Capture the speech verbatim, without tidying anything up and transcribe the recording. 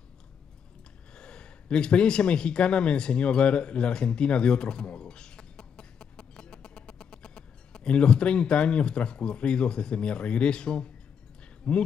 La experiencia mexicana me enseñó a ver la Argentina de otros modos. En los treinta años transcurridos desde mi regreso,